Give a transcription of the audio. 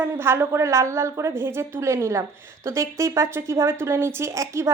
আমি ভালো করে লাল লাল করে ভেজে তুলে নিলাম। তো দেখতেই পাচ্ছ কিভাবে তুলে নিচ্ছি। একইভাবে।